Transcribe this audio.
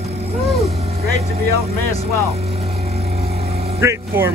Woo! Great to be out in May swell. Great form.